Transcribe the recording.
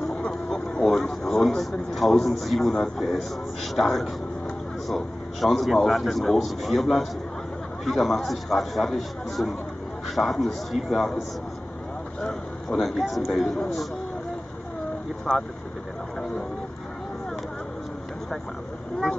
Und rund 1700 PS stark. So, schauen Sie mal auf diesen großen Vierblatt. Peter macht sich gerade fertig zum Starten des Triebwerkes und dann geht's in Bälde los. Jetzt wartet sie bitte noch. Dann steig mal ab.